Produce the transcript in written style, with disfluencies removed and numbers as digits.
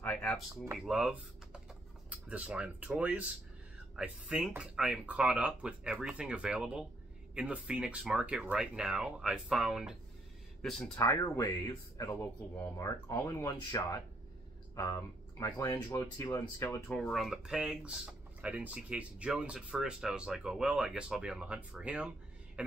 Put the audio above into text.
I absolutely love this line of toys. I think I am caught up with everything available in the Phoenix market right now. I found this entire wave at a local Walmart, all in one shot. Michelangelo, Teela, and Skeletor were on the pegs. I didn't see Casey Jones at first. I was like, oh well, I guess I'll be on the hunt for him. And